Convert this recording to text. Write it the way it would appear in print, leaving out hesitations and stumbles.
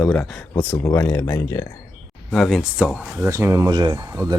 Dobra, podsumowanie będzie. No a więc co? Zaczniemy może od